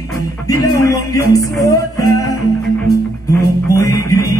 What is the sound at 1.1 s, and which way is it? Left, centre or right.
Music, centre.